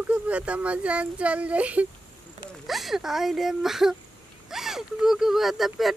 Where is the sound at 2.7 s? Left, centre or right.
Centre.